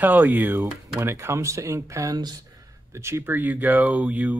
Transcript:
Tell you, when it comes to ink pens, the cheaper you go, you